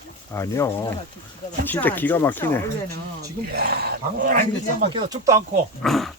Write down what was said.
아니요. 진짜 기가 막히네. 원래는. 지금 방송하는 기가 막혀서 죽도 않고.